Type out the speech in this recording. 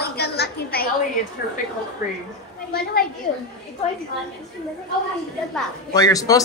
Good luck if I. Ellie, it's your pickle tree. What do I do? Good luck. Well, you're supposed